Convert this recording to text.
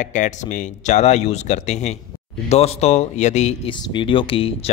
Cats में ज़्यादा use करते हैं। दोस्तों, यदि इस वीडियो की।